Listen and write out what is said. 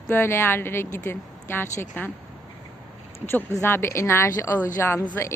Böyle yerlere gidin. Gerçekten çok güzel bir enerji alacağınıza.